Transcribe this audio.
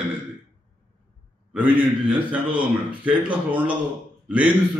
అనేది revenue intelligence central government, స్టేట్లో అసలు ఉండదు. లేని.